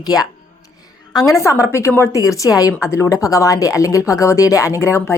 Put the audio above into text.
അങ്ങനെ സമർപ്പിക്കുമ്പോൾ തീർച്ചയായും അതിലൂടെ ഭഗവാന്റെ അല്ലെങ്കിൽ ഭഗവതിയുടെ അനുഗ്രഹം.